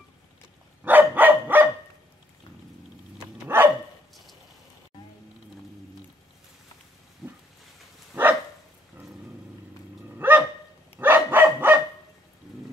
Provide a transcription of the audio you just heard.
(no speech)